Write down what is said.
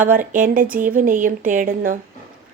അവർ എന്റെ ജീവനെയും തേടുന്നു.